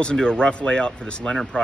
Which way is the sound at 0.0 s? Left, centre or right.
Centre.